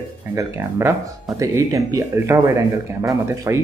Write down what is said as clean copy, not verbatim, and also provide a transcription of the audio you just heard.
Angle camera ಮತ್ತು 8 MP ultra wide angle camera ಮತ್ತು 5.